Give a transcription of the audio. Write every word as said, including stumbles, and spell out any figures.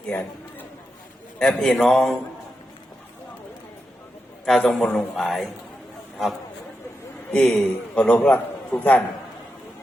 เกียรติ และพี่น้อง ชาวตำบลหลงหวาย ครับ ที่เคารพรักทุกท่าน